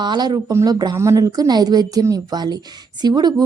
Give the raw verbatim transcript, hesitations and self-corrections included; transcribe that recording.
పాల రూపంలో బ్రాహ్మణులకు నైవేద్యం ఇవ్వాలి. శివుడు.